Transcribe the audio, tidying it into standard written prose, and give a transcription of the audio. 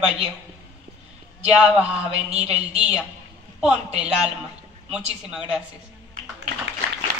Vallejo. Ya va a venir el día, ponte el alma. Muchísimas gracias.